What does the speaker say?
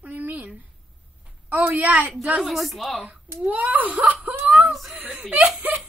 What do you mean? Oh yeah, it does Really look slow. Whoa! It's trippy.